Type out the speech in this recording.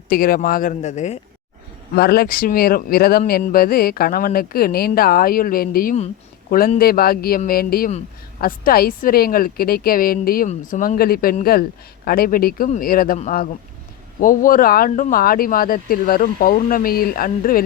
திருப்திகரமாக இருந்தது. வரலட்சுமி விரதம் என்பது கணவனுக்கு நீண்ட ஆயுள் வேண்டியும், குழந்தை பாக்கியம் வேண்டியும், அஷ்ட ஐஸ்வர்யங்கள் கிடைக்க வேண்டியும் சுமங்கலி பெண்கள் கடைபிடிக்கும் விரதம் ஆகும். ஒவ்வொரு ஆண்டும் ஆடி மாதத்தில் வரும் பௌர்ணமியில் அன்று.